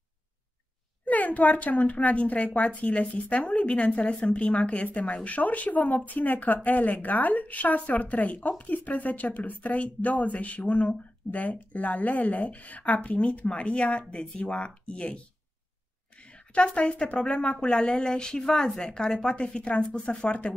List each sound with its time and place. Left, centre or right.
1.0 s a woman's voice: left; by 18.5 s centre
18.5 s speech: centre
18.8 s a woman's voice: centre